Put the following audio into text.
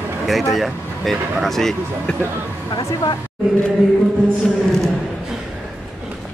Kira itu ya. Oke, terima kasih. Terima kasih, Pak. DPRD Kota Surakarta.